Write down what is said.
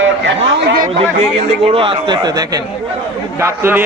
ওই দিক দিয়ে কিন্তু গরু আসতেছে দেখেন গাবতলী।